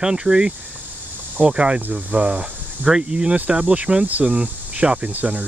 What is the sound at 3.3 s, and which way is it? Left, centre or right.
Speech, right.